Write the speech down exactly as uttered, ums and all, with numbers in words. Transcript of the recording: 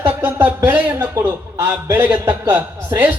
ತಕ್ಕಂತ ಬೆಳೆಯನ್ನು ಕೊಡು, ಆ ಬೆಳೆಗೆ ತಕ್ಕ ಶ್ರೇಷ್ಠ.